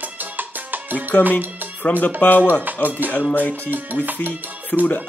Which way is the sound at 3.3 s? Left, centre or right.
Left.